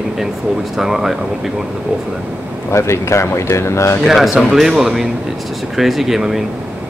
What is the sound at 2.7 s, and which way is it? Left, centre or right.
Speech, left.